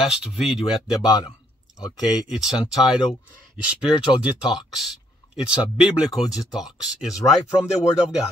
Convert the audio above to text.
Last video at the bottom, okay? It's entitled Spiritual Detox. It's a biblical detox. It's right from the Word of God.